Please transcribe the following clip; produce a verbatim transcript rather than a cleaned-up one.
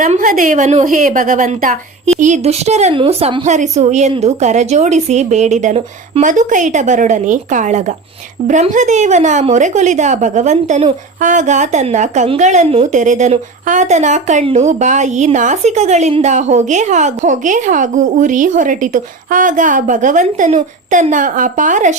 ಬ್ರಹ್ಮದೇವನು, ಹೇ ಭಗವಂತ, ಈ ದುಷ್ಟರನ್ನು ಸಂಹರಿಸು ಎಂದು ಕರಜೋಡಿಸಿ ಬೇಡಿದನು. ಮಧುಕೈಟಭರೊಡನೆ ಕಾಳಗ. ಬ್ರಹ್ಮದೇವನ ಮೊರೆಗೊಲಿದ ಭಗವಂತನು ಆಗ ತನ್ನ ಕಂಗಳನ್ನು ತೆರೆದನು. ಆತನ ಕಣ್ಣು, ಬಾಯಿ, ನಾಸಿಕಗಳಿಂದ ಹೊಗೆ ಹಾಗೂ ಹೊಗೆ ಹಾಗೂ ಉರಿ ಹೊರಟಿತು. ಆಗ ಭಗವಂತನು ತನ್ನ ಅಪಾರ.